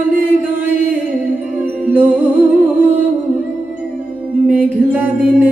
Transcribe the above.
গায়ে লো মেঘলা দিনে।